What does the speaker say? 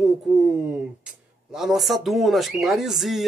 Com a nossa Dunas, com Marisia.